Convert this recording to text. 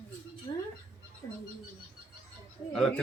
நல்லா.